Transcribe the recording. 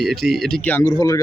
এটি কি আঙ্গুর ফলের?